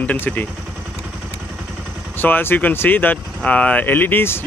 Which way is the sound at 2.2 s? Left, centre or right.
Left.